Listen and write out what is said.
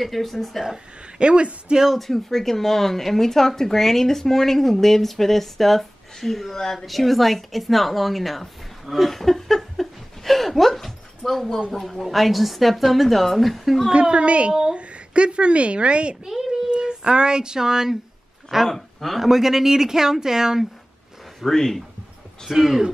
Through some stuff. It was still too freaking long. And we talked to Granny this morning, who lives for this stuff. She loved it. She was like, it's not long enough. Whoops. Whoa, whoa, whoa, whoa. I just stepped on the dog. Good for me. Good for me, right? Babies. All right, Sean. Sean, huh? We're going to need a countdown. 3, 2,